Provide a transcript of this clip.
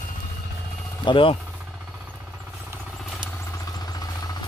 Vào được không?